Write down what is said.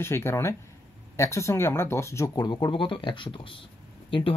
সেই কারণে 100-র সঙ্গে আমরা 10 যোগ করবো, করবো কত? 110 ইন্টু।